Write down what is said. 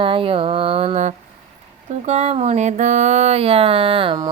तुका म्हणे दया.